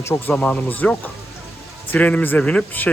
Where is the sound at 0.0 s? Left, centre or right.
Centre.